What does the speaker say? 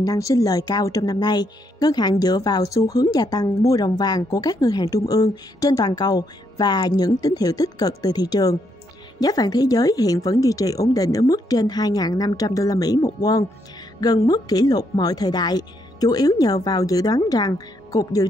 Năng sinh lời cao trong năm nay. Ngân hàng dựa vào xu hướng gia tăng mua ròng vàng của các ngân hàng trung ương trên toàn cầu và những tín hiệu tích cực từ thị trường. Giá vàng thế giới hiện vẫn duy trì ổn định ở mức trên 2.500 đô la Mỹ một won, gần mức kỷ lục mọi thời đại, chủ yếu nhờ vào dự đoán rằng Cục Dự